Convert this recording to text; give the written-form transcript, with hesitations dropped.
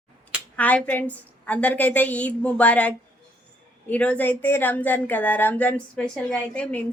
Hi friends, అందరికైతే Eid Mubarak. ఈరోజు అయితే రంజాన్ కదా, రంజాన్ స్పెషల్గా అయితే మేము.